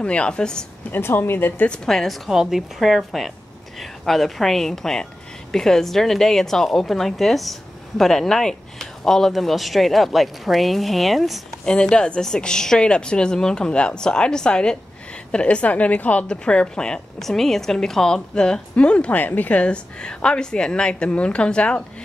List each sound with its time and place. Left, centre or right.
0.0 s a woman's voice: centre
0.9 s speech: left
1.9 s speech: centre
11.6 s a woman's voice: centre